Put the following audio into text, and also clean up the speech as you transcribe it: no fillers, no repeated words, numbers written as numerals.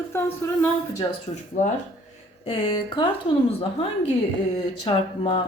Sonra ne yapacağız çocuklar? Kartonumuzda hangi çarpma